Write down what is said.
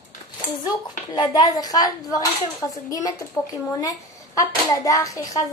חיזוק פלדה זה אחד הדברים שמחזקים את הפוקימוני הפלדה הכי חזקים.